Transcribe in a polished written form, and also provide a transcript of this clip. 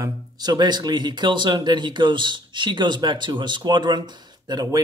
So basically he kills her, and then she goes back to her squadron that are waiting.